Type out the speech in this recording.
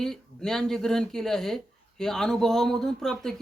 ज्ञान जे ग्रहण केले आहे हे अनुभवामधून प्राप्त.